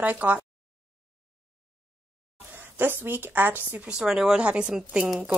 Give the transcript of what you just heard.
I got this week at Superstore, and they were having something going.